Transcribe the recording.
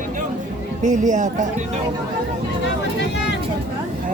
Pili ata.